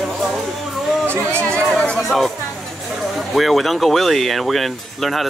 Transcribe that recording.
Oh, we're with Uncle Willie, and we're going to learn how to